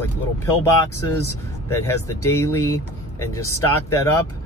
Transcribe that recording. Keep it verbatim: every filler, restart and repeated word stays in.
Like little pill boxes that has the daily, and just stock that up.